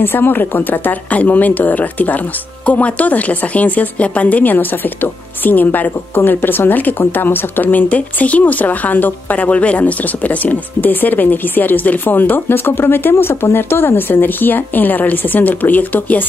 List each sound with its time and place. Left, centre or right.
0.0 s speech: left